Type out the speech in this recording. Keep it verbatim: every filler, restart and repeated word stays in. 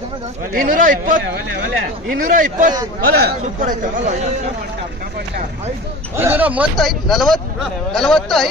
ಇನ್ನೂರ ಇಪ್ಪತ್ತು, ಇನ್ನೂರ ಇಪ್ಪತ್ತು. ಸೂಪರ್ ಐತೆ. ಇನ್ನೂರ ಮೂವತ್ತೈದು, ನಲವತ್ತು, ನಲವತ್ತೈದು.